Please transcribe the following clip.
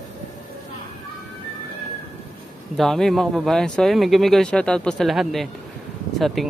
Dami mga kababayan. So ayun, mega mega shoutout po sa lahat din sa ating